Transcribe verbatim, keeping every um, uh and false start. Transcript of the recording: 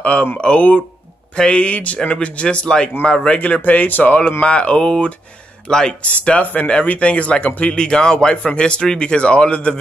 Um, old page, and it was just like my regular page. So all of my old like stuff and everything is like completely gone, wiped from history, because all of the